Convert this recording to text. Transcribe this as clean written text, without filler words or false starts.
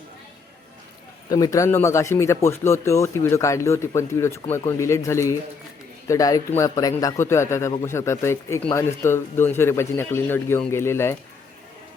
तर मित्रांनो, मग अशी मी इथं पोचलो होतो, ती व्हिडिओ काढली होती, पण ती व्हिडिओ चुकून कोण डिलीट झाली. तर डायरेक्ट तुम्हाला प्रँक दाखवतोय आता. तर बघू शकता, तर एक एक माणूस तो 200 रुपयाची नकली नोट घेऊन गेलेला आहे.